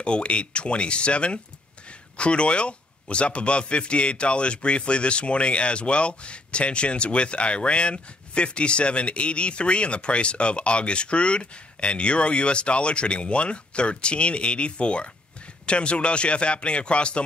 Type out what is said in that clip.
0827. Crude oil was up above $58 briefly this morning as well. Tensions with Iran, 57.83 in the price of August crude, and Euro US dollar trading 113.84. In terms of what else you have happening across the